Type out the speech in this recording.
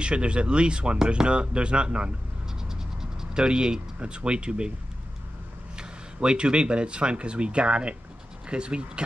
Sure there's at least one. There's not none. 38. That's way too big. Way too big, but it's fine because we got it. Because we